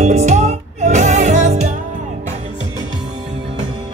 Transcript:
But slowly love has died, I can see.